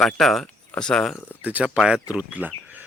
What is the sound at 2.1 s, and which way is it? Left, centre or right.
Speech, right.